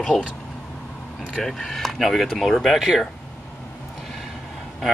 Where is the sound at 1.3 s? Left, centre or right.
Centre.